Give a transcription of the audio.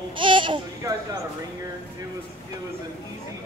So you guys got a ringer. It was an easy.